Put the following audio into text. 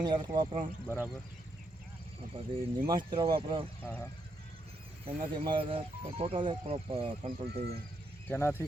અર્ક વાપરો. પછી નિમાસ્ત્ર વાપરો. હા હા એનાથી અમારે total crop control થઈ જાય. તેનાથી.